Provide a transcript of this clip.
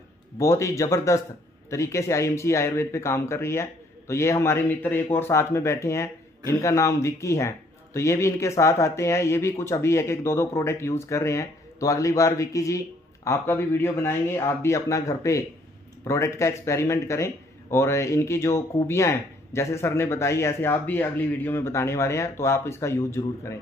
बहुत ही ज़बरदस्त तरीके से IMC Ayurveda पे काम कर रही है। तो ये हमारे मित्र एक और साथ में बैठे हैं, इनका नाम विक्की है। तो ये भी इनके साथ आते हैं, ये भी कुछ अभी एक एक दो दो प्रोडक्ट यूज़ कर रहे हैं। तो अगली बार विक्की जी आपका भी वीडियो बनाएंगे, आप भी अपना घर पे प्रोडक्ट का एक्सपेरिमेंट करें और इनकी जो खूबियां हैं जैसे सर ने बताई ऐसे आप भी अगली वीडियो में बताने वाले हैं, तो आप इसका यूज़ ज़रूर करें।